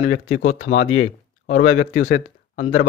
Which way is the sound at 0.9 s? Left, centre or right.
Left.